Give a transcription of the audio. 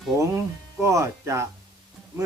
ผมก็จะ